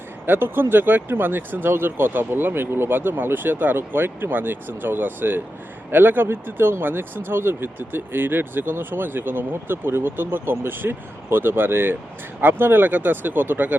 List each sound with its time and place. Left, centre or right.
0.3 s speech: right